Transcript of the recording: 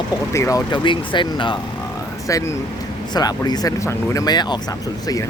ปกติเราจะวิ่งเส้นสระบุรีเส้นฝั่งนู้นเนี่ยไม่ได้ออก 304 นะ